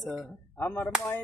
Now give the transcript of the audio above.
আমার।